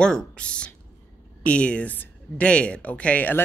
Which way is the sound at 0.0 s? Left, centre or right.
Centre.